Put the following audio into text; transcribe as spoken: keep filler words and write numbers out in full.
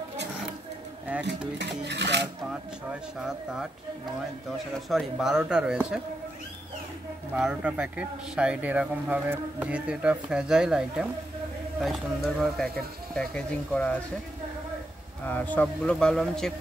এক দুই তিন চার পাঁচ ছয় সাত আট নয় দশ এগারো, সরি বারোটা রয়েছে, বারোটা প্যাকেট। সাইডে এরকমভাবে, যেহেতু এটা ফ্র্যাজাইল আইটেম তাই সুন্দরভাবে প্যাকেট প্যাকেজিং করা আছে। আর সবগুলো বাল্ব আমি চেক।